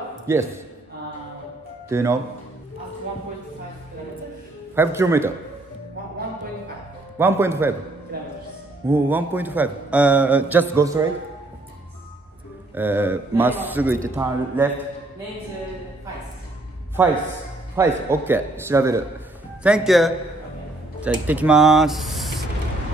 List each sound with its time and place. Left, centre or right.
0.3 s a man's voice: centre
1.9 s a man's voice: centre
4.7 s a man's voice: centre
7.2 s a man's voice: centre
8.1 s music: right
8.8 s a man's voice: centre
12.7 s a man's voice: centre
17.7 s a man's voice: centre